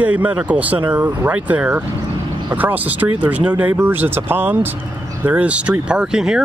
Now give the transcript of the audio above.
Medical Center right there. Across the street, there's no neighbors. It's a pond. There is street parking here.